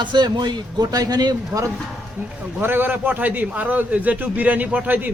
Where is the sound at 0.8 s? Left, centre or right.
Right.